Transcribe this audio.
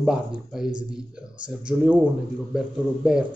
Lombardi, il paese di Sergio Leone, di Roberto Roberti.